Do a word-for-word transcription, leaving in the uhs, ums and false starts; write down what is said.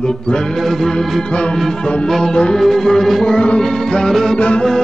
The brethren come from all over the world, Canada.